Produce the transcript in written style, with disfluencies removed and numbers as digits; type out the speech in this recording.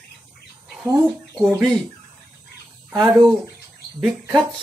সুকবি আৰু বিখ্যাত।